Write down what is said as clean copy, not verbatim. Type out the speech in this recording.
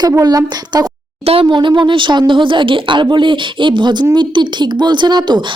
বললাম। তখন তার মনে মনে সন্দেহ জাগে আর বলে, এই ভজন মিত্তি ঠিক বলছে না তো?